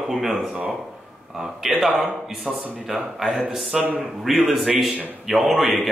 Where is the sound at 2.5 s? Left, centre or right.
Right.